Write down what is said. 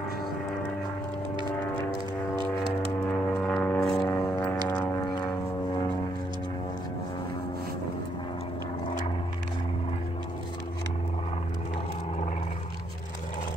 (no speech)